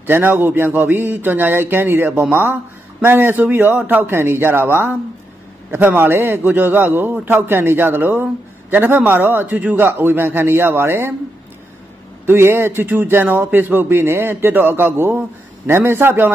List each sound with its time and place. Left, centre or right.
0.0 s a man's voice: right
12.3 s a man's voice: right